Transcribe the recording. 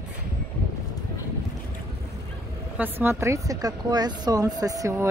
Посмотрите, какое солнце сегодня.